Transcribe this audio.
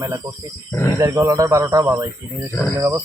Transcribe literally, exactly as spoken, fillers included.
ঝামেলা করছি, নিজের গলাটার বারোটা বাজাইছি, নিজের শরীরের অবস্থা।